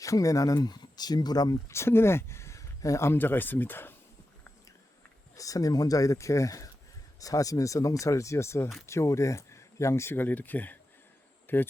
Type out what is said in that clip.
흉내나는 진불암 천년의 암자가 있습니다. 스님 혼자 이렇게 사시면서 농사를 지어서 겨울에 양식을 이렇게.